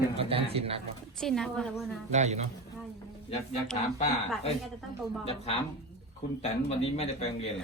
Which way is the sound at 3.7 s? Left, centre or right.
Centre.